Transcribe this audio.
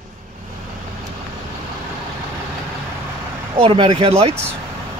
Automatic headlights.